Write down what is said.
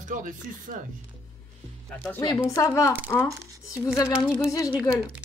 Score de 6-5. Attention. Oui, bon, ça va, hein. Si vous avez un nigosier, je rigole.